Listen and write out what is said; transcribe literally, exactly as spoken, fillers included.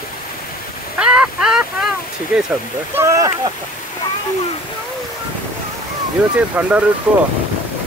ठिकै छ नि त। यो चाहिँ थन्डर रुटको।